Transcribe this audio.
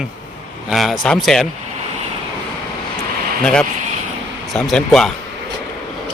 300,000นะครับ300,000กว่า